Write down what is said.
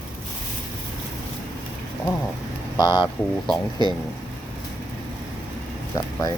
อ้อปลาทูสองเข่ง จัดไป